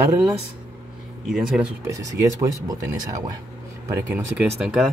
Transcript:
Agárrenlas y dénselas a sus peces y después boten esa agua para que no se quede estancada.